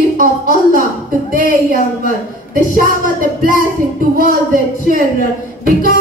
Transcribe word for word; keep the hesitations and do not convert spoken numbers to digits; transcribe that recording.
Of Allah to their young ones. They shower the blessing towards their children. Because